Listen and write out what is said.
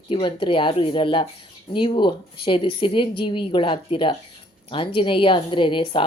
ಶಕ್ತಿವಂತರು ಯಾರೂ ಇರಲ್ಲ. ನೀವು ಚಿರಂಜೀವಿಗಳಾಗ್ತೀರ. ಆಂಜನೇಯ ಅಂದ್ರೇ.